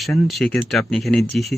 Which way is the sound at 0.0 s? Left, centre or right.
Centre.